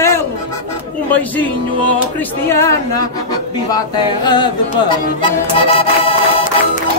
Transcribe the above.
Um beijinho, oh Cristiana, viva a terra de Palmela.